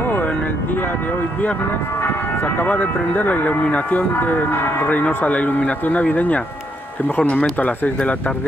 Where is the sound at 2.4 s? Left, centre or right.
Left.